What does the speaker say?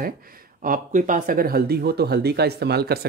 आपके पास अगर हल्दी हो तो हल्दी का इस्तेमाल कर सकते।